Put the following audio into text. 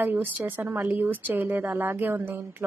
Use చేశాను, మళ్ళీ use చేయలేదు, అలాగే ఉంది ఇంట్లో.